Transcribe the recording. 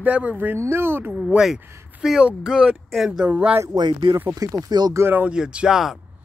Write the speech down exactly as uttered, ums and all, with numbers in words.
Very renewed way. Feel good in the right way, beautiful people. Feel good on your job.